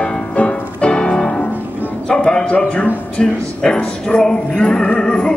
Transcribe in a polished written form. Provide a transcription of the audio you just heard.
Sometimes our duty's extra mural.